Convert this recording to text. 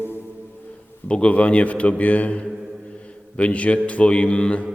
Bogowanie w Tobie będzie Twoim.